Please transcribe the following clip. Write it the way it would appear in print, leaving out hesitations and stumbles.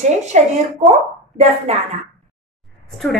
शरीर को दफनाना।